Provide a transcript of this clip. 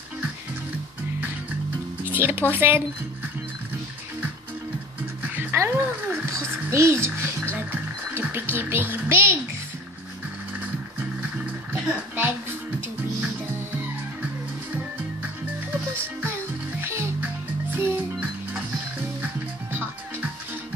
See the person? I don't know who the person is. Like the biggie, biggie, bigs. Begs to be the pot.